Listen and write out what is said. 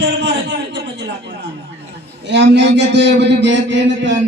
મારે કેવી રીતે પગે લાગવાના? એમ નહીં કે તો એ બધું ઘેર જઈને.